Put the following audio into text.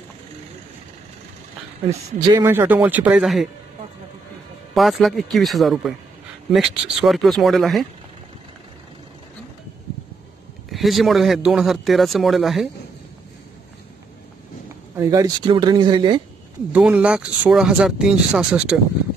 आणि जय महेश ऑटोमॉलची प्राईस आहे 5,21,000 रुपये. नेक्स्ट स्कॉर्पिओस मॉडेल आहे. हे जे मॉडेल आहे 2013चं मॉडेल आहे आणि गाडीची किलोमीटर रनिंग झालेली आहे 2,16,366.